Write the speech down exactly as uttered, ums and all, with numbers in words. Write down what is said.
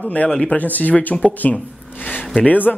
nela ali pra gente se divertir um pouquinho. Beleza?